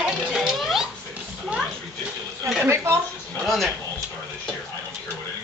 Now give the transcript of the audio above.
Got the big ball? Hold on there.